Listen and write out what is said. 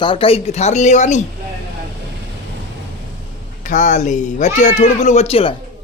તાર કઈ થાર લેવાની? ખાલી વચ્ચે થોડું પેલું વચ્ચે લાય.